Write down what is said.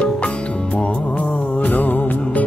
মৰম।